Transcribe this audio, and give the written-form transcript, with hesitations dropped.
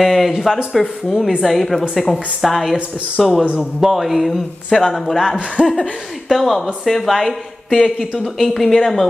De vários perfumes aí para você conquistar aí as pessoas, o boy, sei lá, namorado. Então, ó, você vai ter aqui tudo em primeira mão.